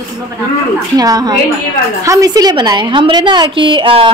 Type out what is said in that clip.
हाँ, हम इसीलिए बनाए हमरे ना कि।